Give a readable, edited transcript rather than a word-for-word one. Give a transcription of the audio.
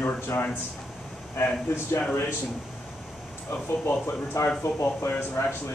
York Giants, and his generation of retired football players are actually